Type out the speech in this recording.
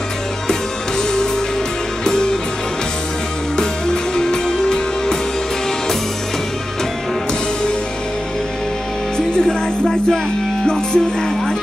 新宿ナイスバイス6周年。